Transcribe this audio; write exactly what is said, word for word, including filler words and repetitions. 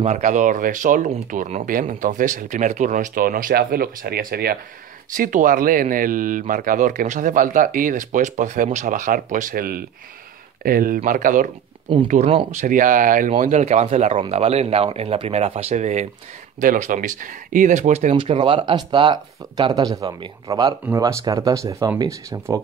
Marcador de sol un turno. Bien, entonces el primer turno esto no se hace, lo que se haría sería situarle en el marcador que nos hace falta y después procedemos a bajar pues el, el marcador un turno, sería el momento en el que avance la ronda, ¿vale? En la, en la primera fase de, de los zombies. Y después tenemos que robar hasta cartas de zombie, robar nuevas cartas de zombies, si se enfoca.